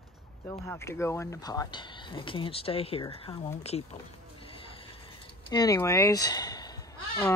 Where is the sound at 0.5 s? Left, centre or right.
Centre.